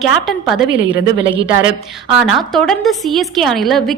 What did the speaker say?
Captain பதவியில இருந்து விலகிட்டாரு. ஆனா தொடர்ந்து சிஎஸ்கே அணியில